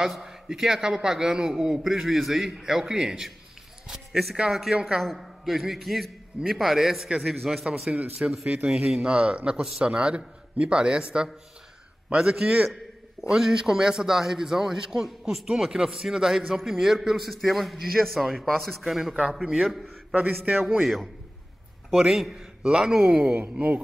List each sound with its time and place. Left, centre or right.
0.0 s a man's voice: centre
5.0 s a man's voice: centre
7.9 s a man's voice: centre
20.2 s a man's voice: right
20.8 s a man's voice: centre
21.9 s a man's voice: centre
23.4 s a man's voice: right